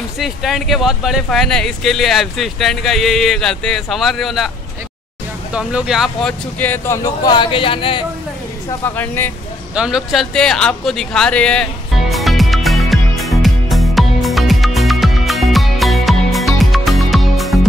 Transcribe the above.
MC stand के बहुत बड़े फैन है, इसके लिए MC stand का ये करते हैं, समझ रहे हो ना। तो हम लोग यहाँ पहुँच चुके हैं, तो हम लोग को आगे जाना है रिक्शा पकड़ने। तो हम लोग चलते हैं, आपको दिखा रहे हैं।